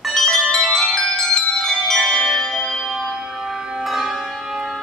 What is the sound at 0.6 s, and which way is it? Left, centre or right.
Music, centre.